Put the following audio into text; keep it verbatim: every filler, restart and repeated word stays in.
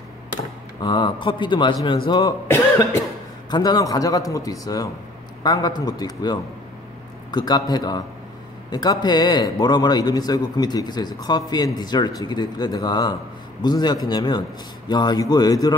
아, 커피도 마시면서 간단한 과자 같은 것도 있어요. 빵 같은 것도 있고요. 그 카페가 카페에 뭐라 뭐라 이름이 써있고 그 밑에 이렇게 써있어요. Coffee and dessert 이렇게 돼 있길래 내가 무슨 생각했냐면 야, 이거 애들.